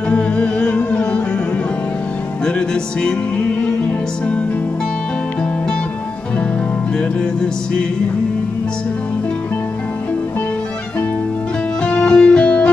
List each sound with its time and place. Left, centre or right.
0.1 s music: left
2.4 s music: centre
11.8 s music: centre